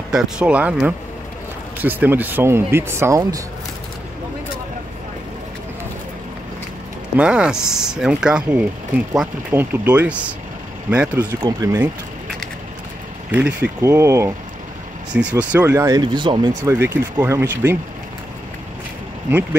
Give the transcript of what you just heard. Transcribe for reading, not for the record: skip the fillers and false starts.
Teto solar, né? Sistema de som Beat Sound. Mas é um carro com 4,2 metros de comprimento. Ele ficou, assim, se você olhar ele visualmente, você vai ver que ele ficou realmente bem, muito bem.